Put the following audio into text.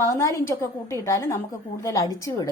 14 ഇഞ്ചൊക്കെ കൂട്ടിയിട്ടാലും നമുക്ക് കൂടുതൽ അടിച്ചു.